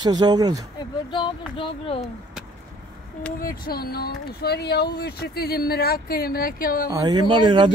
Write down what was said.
Za ogradu. E pa dobro, dobro. Uveče, ono, u stvari ja uveče kad je mrak, ja A ima li?